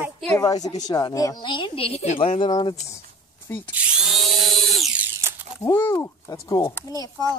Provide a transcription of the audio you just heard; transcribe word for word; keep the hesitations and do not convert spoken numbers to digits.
Give Isaac a shot now. It landed. It landed on its feet. Woo! That's cool. We need to follow.